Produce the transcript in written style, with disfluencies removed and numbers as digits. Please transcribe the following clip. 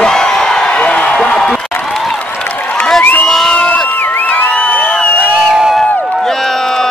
Mix-a-Lot! Yeah!